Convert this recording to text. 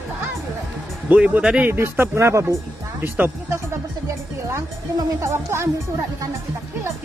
Bu, Ibu tadi di stop kenapa, Bu? Di stop. Kita sudah bersedia ditilang, cuma minta waktu ambil surat di kandang kita. Kilap.